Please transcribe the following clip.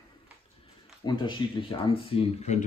Unterschiedliche anziehen, könnt